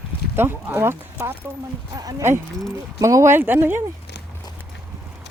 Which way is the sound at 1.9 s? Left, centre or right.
Right.